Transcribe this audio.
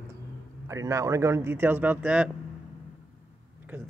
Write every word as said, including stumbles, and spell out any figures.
I do not want to go into details about that because